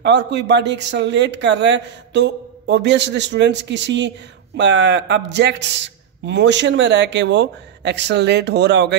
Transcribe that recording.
और कोई body accelerate कर रहा है तो ऑब्वियसली स्टूडेंट्स किसी ऑब्जेक्ट्स मोशन में रह के वो एक्सेलरेट हो रहा होगा।